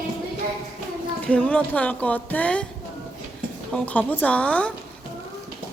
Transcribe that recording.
괴물 나타날 것 같아? 한번 가보자.